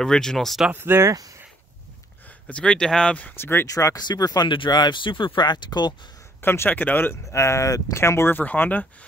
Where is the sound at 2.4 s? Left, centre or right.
Centre.